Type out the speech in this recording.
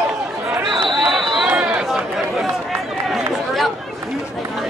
Yep.